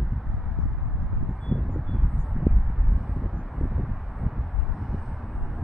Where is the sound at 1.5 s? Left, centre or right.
Left.